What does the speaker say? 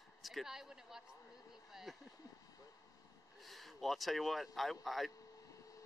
It's good. I probably wouldn't watch the movie, but. Well, I'll tell you what, I